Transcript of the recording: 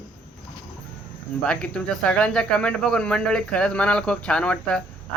बाकी तुमच्या सगळ्यांच्या कमेंट बघून मंडळी खरंच मनाला खूप छान वाटतं.